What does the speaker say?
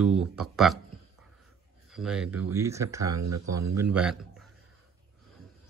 Bạc bạc. Cái này lưu ý khách hàng là còn nguyên vẹn.